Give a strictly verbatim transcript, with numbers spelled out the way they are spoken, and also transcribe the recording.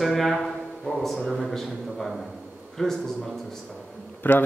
Błogosławionego świętowania. Chrystus zmartwychwstał.